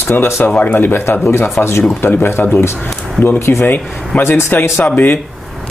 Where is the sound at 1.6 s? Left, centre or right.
Left.